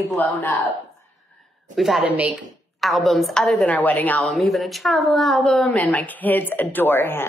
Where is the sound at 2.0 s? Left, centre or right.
Right.